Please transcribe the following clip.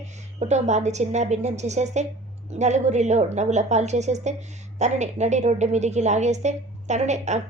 కుటుంబాన్ని చిన్న భిన్నం చేసేస్తే, నలుగురిలో నవ్వుల పాలు చేసేస్తే, తనని నడి రోడ్డు మీదికి లాగేస్తే, తనని.